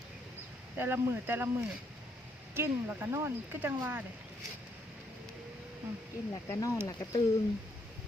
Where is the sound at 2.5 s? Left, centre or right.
Right.